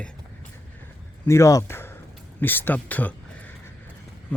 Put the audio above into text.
নীরব, নিস্তব্ধ।